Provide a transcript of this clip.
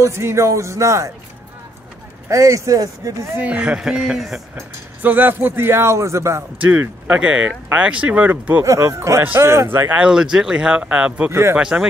He knows not. Hey, sis, good to see you. Peace. So that's what the owl is about. Dude, okay, I actually wrote a book of questions. Like, I legitimately have a book of questions. I'm going